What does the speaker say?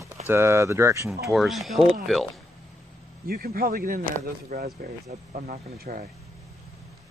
The direction towards Holtville. You can probably get in there. Those are raspberries. I'm not going to try.